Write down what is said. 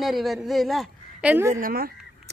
River இது இல்லை, என்னம்மா?